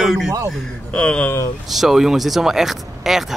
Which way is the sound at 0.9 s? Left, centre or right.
Centre.